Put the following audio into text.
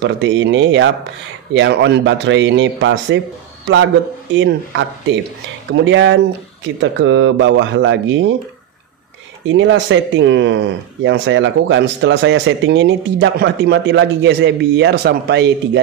Seperti ini ya. Yang on baterai ini pasif, plugged in aktif. Kemudian kita ke bawah lagi. Inilah setting yang saya lakukan. Setelah saya setting ini tidak mati-mati lagi guys ya, biar sampai 3